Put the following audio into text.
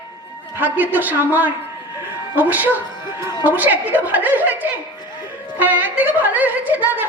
ভাগ্যের দোষ আমার। অবশ্য অবশ্য একদিকে ভালোই হয়েছে, হ্যাঁ একদিকে ভালোই হয়েছে দাদা।